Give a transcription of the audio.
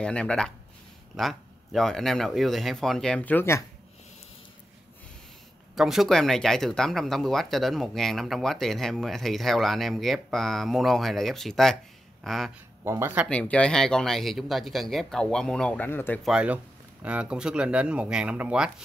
Anh em đã đặt đó. Rồi anh em nào yêu thì hãy phone cho em trước nha. Công suất của em này chạy từ 880W cho đến 1500W thì theo là anh em ghép mono hay là ghép CT. Còn bác khách này chơi hai con này thì chúng ta chỉ cần ghép cầu qua mono đánh là tuyệt vời luôn. Công suất lên đến 1500W.